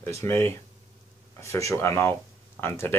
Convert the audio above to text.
It's me, Official ML, and today.